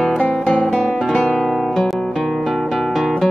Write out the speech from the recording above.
(no speech)